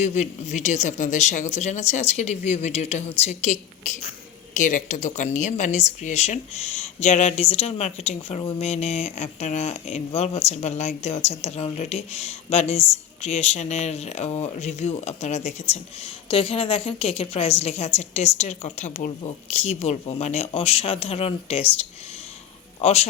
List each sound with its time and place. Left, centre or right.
0.0 s speech: left
22.8 s speech: left